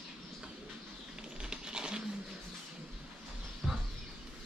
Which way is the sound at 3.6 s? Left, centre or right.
Centre.